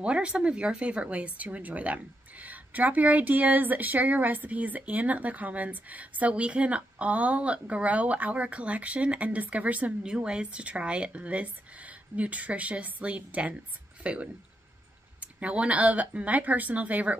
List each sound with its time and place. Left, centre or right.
0.0 s speech: centre